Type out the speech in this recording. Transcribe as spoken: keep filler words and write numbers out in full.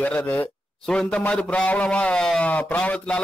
Error. So இந்த மாதிரி ப்ராப்ளமா ப்ராப்ளத்தினால.